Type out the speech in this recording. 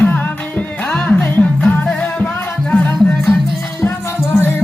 சாமி. நீயும் காடு வாரம் கடந்து கன்னியம்மன்.